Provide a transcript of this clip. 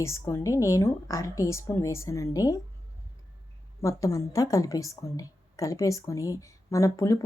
వేసుకోండి. నేను అర టీ స్పూన్ వేసానండి. మొత్తం అంతా కలిపేసుకోండి. కలిపేసుకొని మన పులుపు.